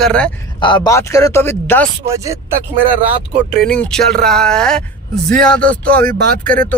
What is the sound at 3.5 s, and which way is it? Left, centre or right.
Speech, centre.